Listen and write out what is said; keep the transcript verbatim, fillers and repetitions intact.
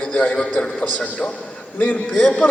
ಐವತ್ತೆರಡು ಪರ್ಸೆಂಟು. ನೀನು ಪೇಪರ್.